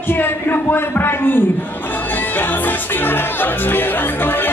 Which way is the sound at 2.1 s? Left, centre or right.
Left.